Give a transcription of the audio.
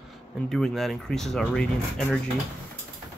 And doing that increases our radiant energy.